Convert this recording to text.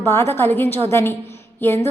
బాధ కలిగించొద్దని.